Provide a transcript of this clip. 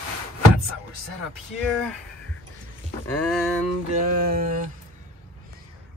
That's our setup here. And